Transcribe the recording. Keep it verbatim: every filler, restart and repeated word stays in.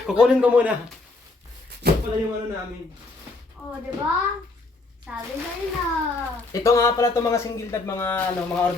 Kukunin ko muna. Ito pala yung ano namin. Oh, di ba? Sabi sa'yo na. Ito nga pala ito mga single dad, mga ano, mga.